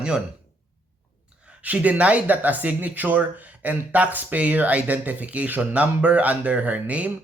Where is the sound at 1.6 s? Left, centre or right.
Right.